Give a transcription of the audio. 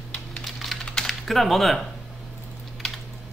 그 다음 뭐 넣어요?